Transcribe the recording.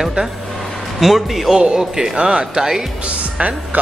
ওটা moody, O okay, types and.